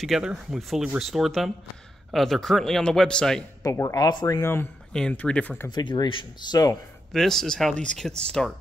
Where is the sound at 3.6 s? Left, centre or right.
Left.